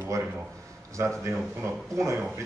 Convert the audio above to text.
Govorimo, znate da imamo puno, puno imamo.